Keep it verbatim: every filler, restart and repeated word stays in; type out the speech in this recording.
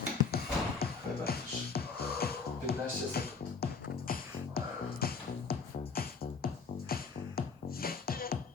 Chyba też. piętnaście sekund.